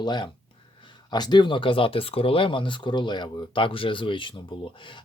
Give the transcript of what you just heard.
Аж дивно казати з королем, а не з королевою. Так вже звично було.